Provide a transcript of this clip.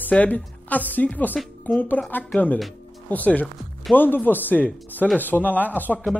Recebe assim que você compra a câmera. Ou seja, quando você seleciona lá, a sua câmera